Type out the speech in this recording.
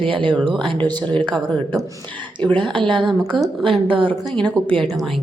റിയാലേ ഉള്ളൂ. അതിന്റെ ഒരു ചെറിയൊരു കവറ് കിട്ടും ഇവിടെ. അല്ലാതെ നമുക്ക് വേണ്ടവർക്ക് ഇങ്ങനെ കുപ്പിയായിട്ട് വാങ്ങിക്കാം.